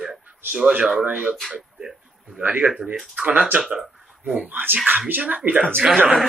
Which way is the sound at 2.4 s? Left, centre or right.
Right.